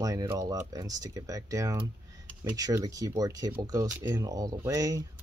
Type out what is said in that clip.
Line it all up and stick it back down. Make sure the keyboard cable goes in all the way.